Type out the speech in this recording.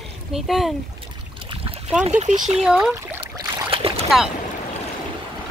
Nathan, count the fishy, oh. Count.